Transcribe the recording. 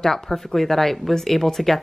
Out perfectly that I was able to get